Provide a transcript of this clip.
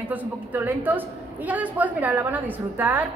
Un poquito lentos y ya después, mira, la van a disfrutar.